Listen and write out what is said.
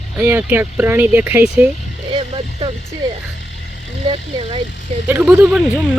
અહીંયા ક્યાંક પ્રાણી દેખાય છે. એ બતક છે, બ્લેક ને વ્હાઈટ છે. એટલું બધું પણ ઝૂમ.